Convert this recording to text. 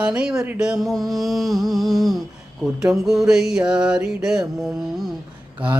அனைவரிடமும் குற்றம் கூரை யாரிடமும்.